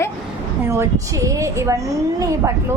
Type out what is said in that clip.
నేను వచ్చి ఇవన్నీ బట్టలు.